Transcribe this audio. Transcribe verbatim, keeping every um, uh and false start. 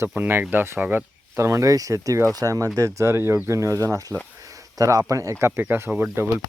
पुन्हा एकदा स्वागत. तर मंडळी, शेती व्यवसायामध्ये जर योग्य नियोजन असलं तर आपण एका पिकासोबत डबल.